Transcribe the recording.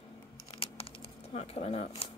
It's not coming up.